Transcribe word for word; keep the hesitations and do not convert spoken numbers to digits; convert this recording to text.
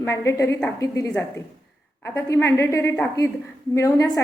Mandatory ताकीद दिली जाते. आता ती मॅन्डेटरी ताकीद मिळवण्यासाठी.